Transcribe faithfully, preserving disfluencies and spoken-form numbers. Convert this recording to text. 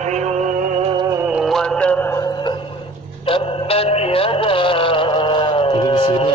Jadi di sini.